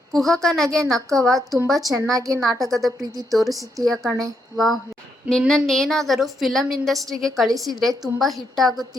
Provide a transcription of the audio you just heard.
ಕುಹಕ ನಗೆ ನಕ್ಕವ ತುಂಬಾ ಚೆನ್ನಾಗಿ ನಾಟಕದ ಪ್ರೀತಿ ತೋರಿಸ್ತೀಯ ಕಣೆ, ವಾಹ್. ನಿನ್ನನ್ನೇನಾದರೂ ಫಿಲಂ ಇಂಡಸ್ಟ್ರಿಗೆ ಕಳಿಸಿದ್ರೆ ತುಂಬಾ ಹಿಟ್ ಆಗುತ್ತಿತ್ತು.